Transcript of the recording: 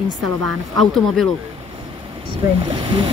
Instalován v automobilu.